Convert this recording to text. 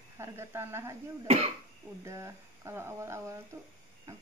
Harga tanah aja udah kalau awal-awal tuh.